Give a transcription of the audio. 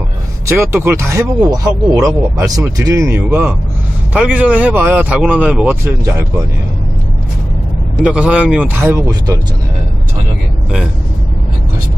제가 또 그걸 다 해보고 하고 오라고 말씀을 드리는 이유가, 달기 전에 해봐야 달고 난 다음에 뭐가 틀렸는지 알 거 아니에요. 근데 아까 사장님은 다 해보고 오셨다 그랬잖아요. 네, 저녁에 네. 180.